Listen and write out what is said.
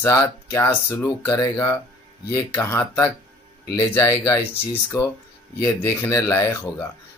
साथ क्या सलूक करेगा, ये कहाँ तक ले जाएगा इस चीज़ को, ये देखने लायक होगा।